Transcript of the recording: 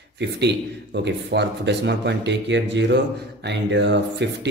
50. Okay, for decimal point take here 0 and 50.